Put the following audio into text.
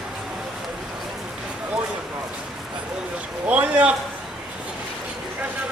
10 yap.